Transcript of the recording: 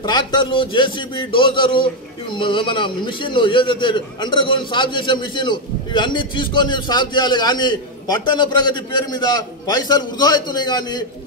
ట్రాక్టర్లు, జేసీబీ, డోజరు, మన మిషన్ ఏదైతే అండర్ గ్రౌండ్ సాఫ్ చేసే మిషన్, ఇవన్నీ తీసుకొని సాఫ్ చేయాలి. కానీ పట్టణ ప్రగతి పేరు మీద పైసలు వృధా అవుతున్నాయి. కానీ.